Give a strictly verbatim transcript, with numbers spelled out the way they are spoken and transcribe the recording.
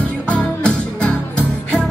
You on, let you now.